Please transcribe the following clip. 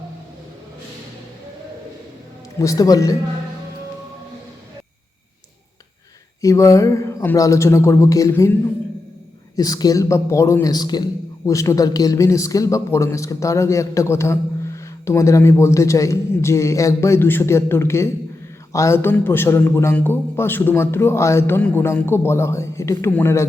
বুঝতে পারলে? এবার আমরা আলোচনা করব কেলভিন স্কেল বা পরম স্কেল, উষ্ণতার কেলভিন স্কেল বা পরম স্কেল। তার আগে একটা কথা তোমাদের আমি বলতে চাই যে 1/273কে আয়তন প্রসারণ গুণাঙ্ক বা শুধুমাত্র আয়তন গুণাঙ্ক বলা হয়, এটা একটু মনে রাখবে।